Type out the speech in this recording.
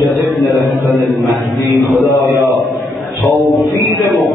ابن الحسن المهدی. خدایا توفیق.